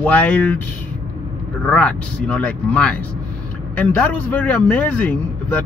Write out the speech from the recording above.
Wild rats, like mice. And that was very amazing that